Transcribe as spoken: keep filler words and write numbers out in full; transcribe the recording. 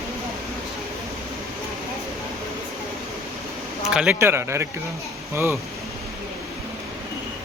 కలెక్టరా డైరెక్ట్గా? ఓ.